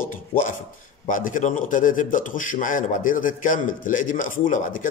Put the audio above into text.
وقفت، بعد كده النقطة دي تبدا تخش معانا، بعد كده تتكمل تلاقي دي مقفولة، بعد كده.